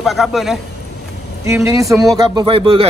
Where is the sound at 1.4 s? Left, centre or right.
Centre.